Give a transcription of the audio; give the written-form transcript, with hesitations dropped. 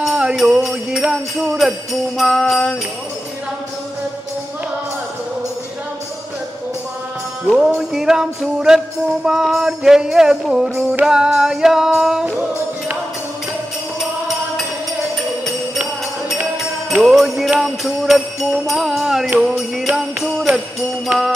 Yogi Ramsuratkumar. Yogi Ramsuratkumar Jaya Guru Raya. Yogi Ramsuratkumar, Yogi Ramsuratkumar.